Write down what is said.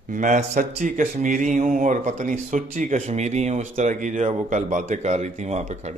मैं सच्ची कश्मीरी हूँ और पता नहीं सुच्ची कश्मीरी हूँ, इस तरह की जो है वो कल बातें कर रही थी वहाँ पे खड़े।